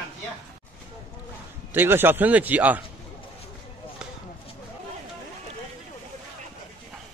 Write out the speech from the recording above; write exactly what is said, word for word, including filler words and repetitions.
这个小村子鸡啊。